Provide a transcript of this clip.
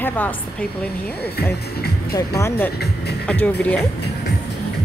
I have asked the people in here if they don't mind that I do a video.